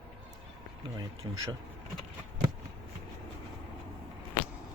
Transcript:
Gayet yumuşak.